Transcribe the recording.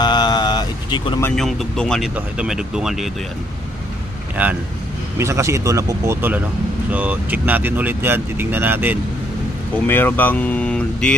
I-check ko naman yung dugtungan nito. Ito may dugtungan dito yan. Yan. Minsan kasi ito napuputol, ano. So check natin ulit yan, titingnan natin kung meron bang.